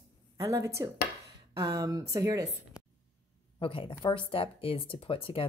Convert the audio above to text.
I love it too. So here it is. Okay, the first step is to put together